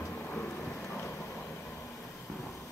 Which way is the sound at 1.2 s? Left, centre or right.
Left.